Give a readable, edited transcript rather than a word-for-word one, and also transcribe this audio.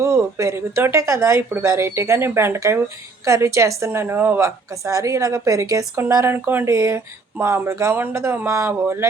పెరుగుతోటే కదా ఇప్పుడు వెరైటీగా నేను బెండకాయ కర్రీ చేస్తున్నాను. ఒక్కసారి ఇలాగ పెరిగేసుకున్నారనుకోండి, మామూలుగా ఉండదు. మా వాళ్ళు.